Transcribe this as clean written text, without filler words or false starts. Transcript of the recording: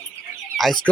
আজকে।